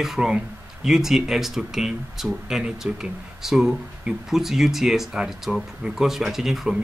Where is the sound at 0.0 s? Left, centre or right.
Centre.